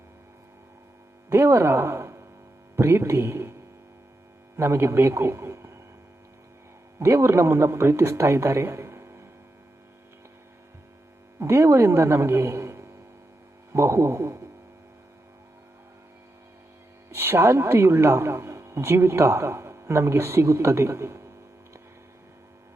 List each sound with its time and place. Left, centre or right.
1.3 s a man's voice: right
4.5 s speech: right
7.0 s speech: right
11.3 s a man's voice: right
17.2 s speech: right